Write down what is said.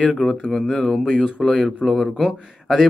க்ரோத்துக்கு வந்து ரொம்ப யூஸ்ஃபுல்லாக ஹெல்ப்ஃபுல்லாகவும் இருக்கும். அதே.